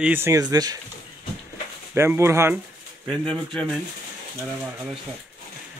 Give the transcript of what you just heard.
İyisinizdir. Ben Burhan. Ben de Mükremin. Merhaba arkadaşlar.